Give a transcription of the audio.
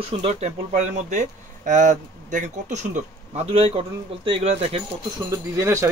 সুন্দর টেম্পল পাড়ের মধ্যে দেখেন কত সুন্দর মাদুরাই কটন বলতে এগুলো দেখেন কত সুন্দর ডিজাইনের শাড়ি।